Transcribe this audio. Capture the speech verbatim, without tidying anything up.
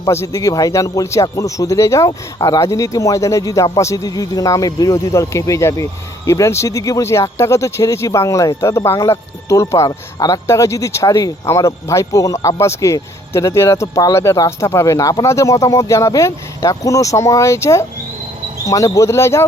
আব্বাস সিদ্দিকী ভাইজান বলছে, এখনও শুধরে যাও। আর রাজনীতি ময়দানে যদি আব্বাস সিদ্দিকী যদি নামে, বিরোধী দল কেঁপে যাবে। ইব্রাহিম সিদ্দিকী বলছে, এক টাকা তো ছেড়েছি বাংলায়, তা তো বাংলা তোলপাড়, আর এক টাকা যদি ছাড়ি আমার ভাইপো আব্বাসকে, তাহলে তো এরা তো পালাবে, রাস্তা পাবে না। আপনাদের মতামত জানাবেন। এখনও সময় হয়েছে, মানে বদলে যাও।